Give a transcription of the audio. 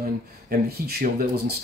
And the heat shield that was installed.